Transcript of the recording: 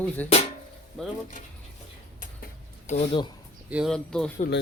છે, બરાબર. તો જો, એ તો શું લઈ.